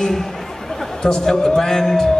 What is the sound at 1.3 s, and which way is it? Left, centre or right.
Speech, centre.